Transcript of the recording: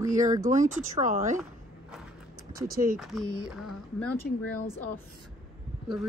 We are going to try to take the mounting rails off the